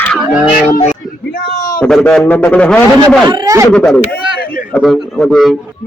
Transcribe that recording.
এবার বল লম্বা করে হাওয়া বল দিতে পারে এবং আমাদের।